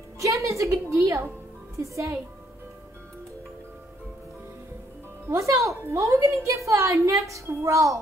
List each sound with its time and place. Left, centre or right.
0.2 s a sound: right
1.8 s a woman's voice: right
5.3 s a woman's voice: right